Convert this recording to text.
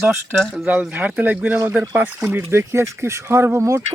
10টা। জাল ঝাড়তে লাগবে না আমাদের 5 মিনিট। দেখি আজকে সর্বমোট।